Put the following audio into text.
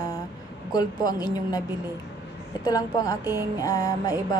gold po ang inyong nabili. Ito lang po ang aking maiba.